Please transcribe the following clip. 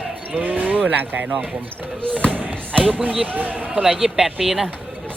โอ้ร่างกายน้องผม อายุเพิ่งเท่าไหร่28 ปีนะ